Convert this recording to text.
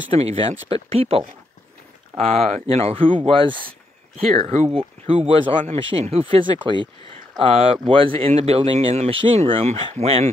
System events, but people. You know, who was here, who was on the machine, who physically was in the building, in the machine room when